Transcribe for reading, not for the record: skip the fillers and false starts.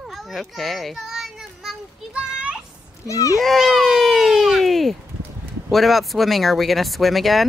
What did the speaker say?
Okay. Yay! What about swimming? Are we going to swim again?